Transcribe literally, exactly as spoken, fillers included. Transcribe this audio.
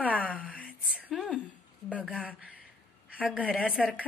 पाच. हम्म बघा, हा घरासारखा.